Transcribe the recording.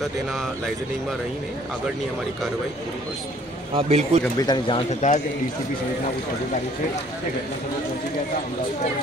તેના લાઇઝનિંગમાં રહીને આગળની અમારી કાર્યવાહી પૂરી પડશે. હા, બિલકુલ. ગંભીરતાની જાણ થતાં જ ડીસીપી સહિતના ઉચ્ચ અધિકારી છે તે ઘટના સ્થળે પહોંચી ગયા હતા. અમદાવાદ.